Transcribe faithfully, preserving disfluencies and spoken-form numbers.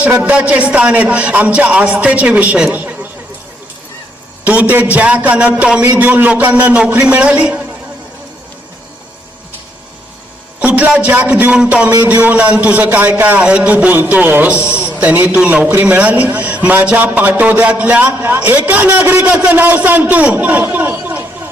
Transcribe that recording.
श्रद्धाचे स्थान आहेत, आमच्या आस्थेचे विषय आहेत. तू ते जॅक आणि टॉमी देऊन लोकांना नोकरी मिळाली? कुठला जॅक देऊन, टॉमी देऊन आणि तुझं काय काय आहे तू बोलतोस, त्यांनी तू नोकरी मिळाली? माझ्या पाटोद्यातल्या एका नागरिकाचं नाव सांग तू.